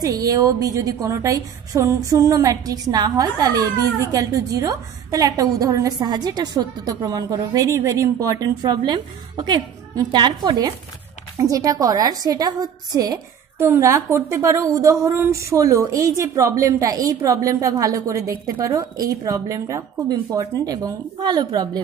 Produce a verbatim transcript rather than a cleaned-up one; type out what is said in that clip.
এ ও B যদি কোনোটাই শূন্য ম্যাট্রিক্স না হয়, তাহলে A B is equal to zero. তাহলে একটা উদাহরণের সাহায্যে এটা সত্যতা প্রমাণ করো। Very very important problem, okay? তারপরে যেটা করার সেটা হচ্ছে তোমরা করতে পারো উদাহরণ ষোলো। এই যে প্রবলেমটা, এই প্রবলেমটা ভালো করে দেখতে পারো। এই প্রবলেমটা খুব ইম্পর্ট্যান্ট এবং ভালো প্রবলেম।